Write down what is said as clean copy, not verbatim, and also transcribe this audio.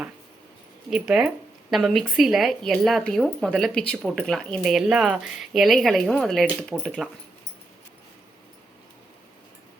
இப்போ நம்ம மிக்சியில் எல்லாத்தையும் முதல்ல பிச்சு போட்டுக்கலாம். இந்த எல்லா இலைகளையும் அதில் எடுத்து போட்டுக்கலாம்.